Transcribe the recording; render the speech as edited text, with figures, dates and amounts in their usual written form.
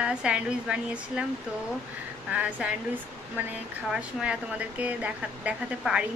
Sandwich বানিয়েছিলাম, তো sandwich মানে খাওয়ার সময় আর তোমাদেরকে দেখাতে পারি।